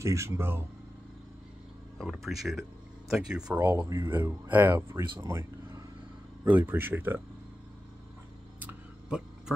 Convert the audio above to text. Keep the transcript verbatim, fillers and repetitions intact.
Notification bell. I would appreciate it. Thank you for all of you who have recently. Really appreciate that. But for